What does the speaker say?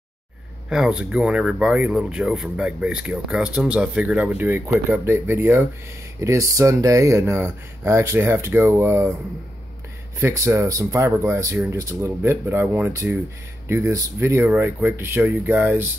How's it going, everybody? Little Joe from Backbay Scale Customs. I figured I would do a quick update video. It is Sunday, and I actually have to go fix some fiberglass here in just a little bit, but I wanted to do this video right quick to show you guys.